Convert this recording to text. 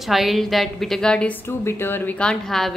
Child that bitter gourd is too bitter, we can't have